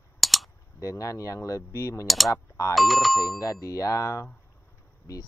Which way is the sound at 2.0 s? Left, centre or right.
Centre.